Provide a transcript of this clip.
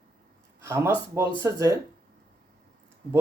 Hamas বলছে যে।